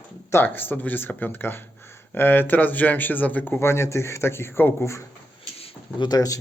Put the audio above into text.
Tak, 125. Teraz wziąłem się za wykuwanie tych takich kołków. Bo tutaj oczywiście.